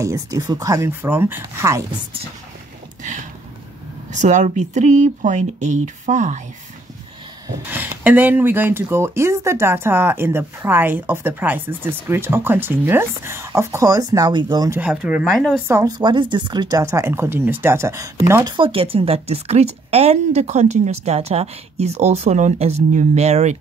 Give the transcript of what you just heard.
Highest, if we're coming from highest. So that would be 3.85. And then we're going to go, is the data in the price of the prices discrete or continuous? Of course, now we're going to have to remind ourselves what is discrete data and continuous data. Not forgetting that discrete and continuous data is also known as numeric.